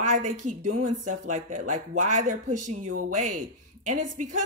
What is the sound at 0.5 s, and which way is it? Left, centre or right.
A woman's voice, right.